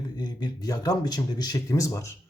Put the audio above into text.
Bir diyagram biçimde bir şeklimiz var.